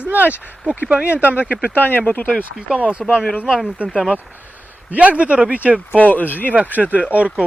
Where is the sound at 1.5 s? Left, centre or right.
Left.